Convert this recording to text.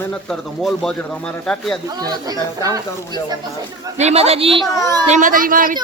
મહેનત કરતો મોલ બજર તો અમારા ટાટિયા દુખે, તો કામ કરવું એવું. જય માતાજી, જય માતાજી મારા.